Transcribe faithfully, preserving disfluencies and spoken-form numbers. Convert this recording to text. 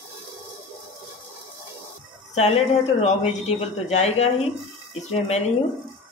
Salad है तो raw vegetable तो जाएगा ही। इसमें मैं ली हूँ।